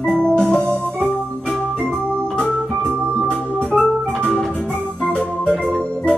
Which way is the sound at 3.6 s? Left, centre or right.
Centre.